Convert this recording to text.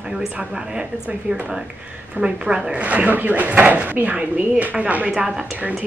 I always talk about it. It's my favorite book for my brother. I hope he likes it. Behind me, I got my dad that turntable.